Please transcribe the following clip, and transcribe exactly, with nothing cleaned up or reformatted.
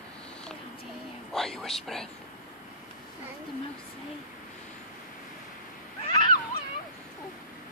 Can't hear you. Why are you whispering? What did the mouse say?